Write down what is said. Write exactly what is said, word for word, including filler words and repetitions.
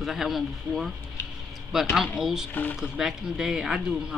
'Cause I had one before. But I'm old school, 'cause back in the day, I do my